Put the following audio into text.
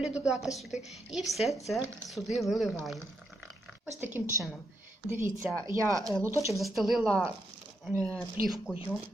Додати сюди, і все це сюди виливаю. Ось таким чином. Дивіться, я лоточок застелила плівкою.